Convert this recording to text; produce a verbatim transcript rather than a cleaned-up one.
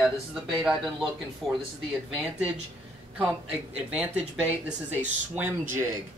This is the bait I've been looking for. This is the Advantage Advantage bait. This is a swim jig.